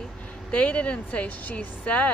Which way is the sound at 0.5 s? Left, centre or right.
Left.